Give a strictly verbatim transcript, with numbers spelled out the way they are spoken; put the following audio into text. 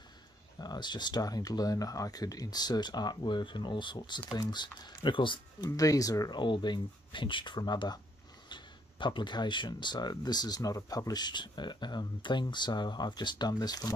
I was just starting to learn I could insert artwork and all sorts of things. And of course, these are all being pinched from other publications, so this is not a published uh, um, thing, so I've just done this for